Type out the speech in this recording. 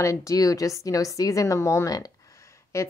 To do, just, you know, seizing the moment.